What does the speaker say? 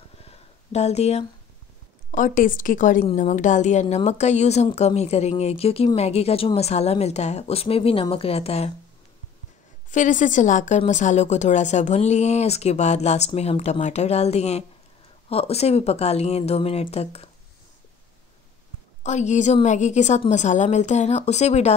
डाल दिया और टेस्ट के अकॉर्डिंग नमक डाल दिया। नमक का यूज़ हम कम ही करेंगे क्योंकि मैगी का जो मसाला मिलता है उसमें भी नमक रहता है। फिर इसे चलाकर मसालों को थोड़ा सा भून लिए। उसके बाद लास्ट में हम टमाटर डाल दिए और उसे भी पका लिए 2 मिनट तक। और ये जो मैगी के साथ मसाला मिलता है ना, उसे भी डाल।